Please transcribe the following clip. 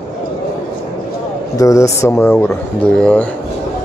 90 samo eura, do jaja.